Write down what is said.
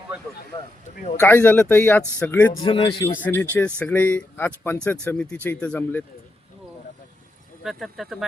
काय झालं ताई, आज सगळेच जण शिवसेनेचे सगळे आज पंचायत समितीच्या इथं जमलेत. हो, प्रथमतः.